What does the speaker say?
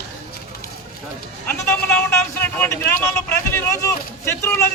అన్నదమ్ములా ఉండాల్సినటువంటి గ్రామాల్లో ప్రజలు ఈ రోజు శత్రువులుగా.